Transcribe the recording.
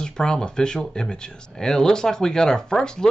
Prime official images. And it looks like we got our first look.